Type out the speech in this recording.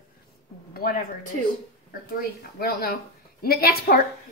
Whatever it is. 2. Or 3. We don't know. Next part.